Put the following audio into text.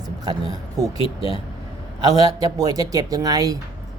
สำคัญนะผู้คิดนะ เอาเถอะจะป่วยจะเจ็บยังไง